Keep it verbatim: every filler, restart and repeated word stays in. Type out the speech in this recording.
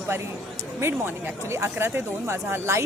दुपारी, mid morning actually, अकरा ते दोन माझा लाईव्ह.